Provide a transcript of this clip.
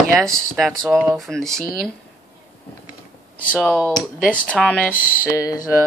Yes, that's all from the scene. So this Thomas is